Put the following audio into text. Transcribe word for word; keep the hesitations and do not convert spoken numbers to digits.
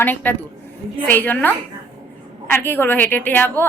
অনেকটা দূর, সেই জন্য আর কি করবো, হেঁটে হেঁটে যাবো।